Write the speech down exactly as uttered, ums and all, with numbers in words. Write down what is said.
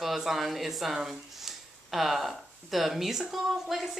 Is on is um, uh, the musical Legacy.